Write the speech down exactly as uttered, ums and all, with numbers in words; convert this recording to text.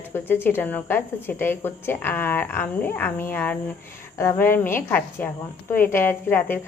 করছে ছেটানোর কাজ, তো সেটাই করছে। আর আমি আমি আর দাদাভাই আর মেয়ে খাচ্ছি এখন। তো এটাই আজকে রাতের।